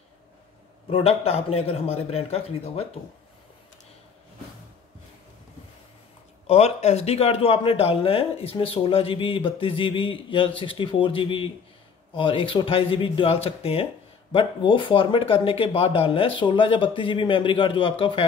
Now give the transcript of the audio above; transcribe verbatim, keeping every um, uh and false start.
Product आपने अगर हमारे ब्रांड का ख़रीदा हुआ है तो। और S D card जो आपने डालना है इसमें सोलह जी बी, बत्तीस जी बी या sixty four G B और एक सौ अट्ठाईस जी बी डाल सकते हैं, बट वो फॉर्मेट करने के बाद डालना है। सोलह या बत्तीस G B memory card जो आपका।